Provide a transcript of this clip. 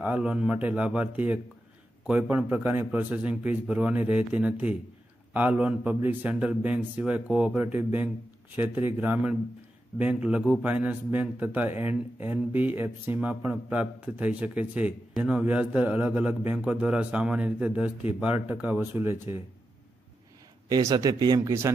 આ લોન માટે લાભાર્થીએ કોઈપણ પ્રકારની પ્રોસેસિંગ ફીસ ભરવાની રહેતી નથી. આ loan public centre bank સિવાય કોઓપરેટિવ બેંક, ક્ષેત્રીય ગ્રામીણ બેંક, લઘુ ફાઇનાન્સ બેંક તથા એનબીએફસીમાં પણ પ્રાપ્ત થઈ શકે છે, જેનો વ્યાજદર અલગ અલગ બેંકો દ્વારા સામાન્ય રીતે 10થી 12% વસૂલે છે. એ સાથે પીએમ કિસાન.